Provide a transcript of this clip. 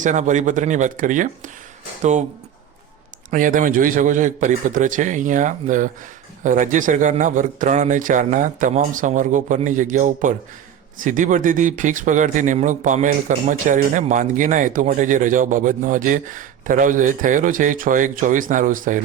ઓડિશાના પરિપત્રની વાત કરીએ તો અહીંયા તમે જોઈ શકો છો, એક પરિપત્ર છે. અહીંયા રાજ્ય સરકારના વર્ગ 3 અને 4ના તમામ સંવર્ગો પરની જગ્યાઓ ઉપર સીધી ભરતીથી ફિક્સ પગારથી નિમણૂક પામેલ કર્મચારીઓને માંદગીના હેતુ માટે જે રજાઓ બાબતનો આજે ઠરાવ થયેલો છે, એ 6/1/24ના રોજ થયેલો.